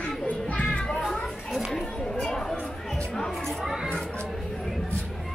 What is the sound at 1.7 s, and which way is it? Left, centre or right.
Speech, centre.